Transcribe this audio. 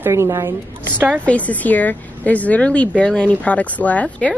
$39. Starface is here. There's literally barely any products left. They're